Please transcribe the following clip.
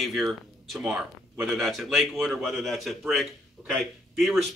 Tomorrow, whether that's at Lakewood or whether that's at Brick, okay? Be respectful.